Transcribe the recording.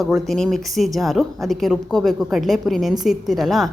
ತಗೊಳ್ತೀನಿ ಮಿಕ್ಸಿ ಜಾರು, ಅದಕ್ಕೆ ರುಬ್ಕೋಬೇಕು. ಕಡಲೆಪುರಿ ನೆನೆಸಿ ಇರ್ತೀರಲ್ಲ.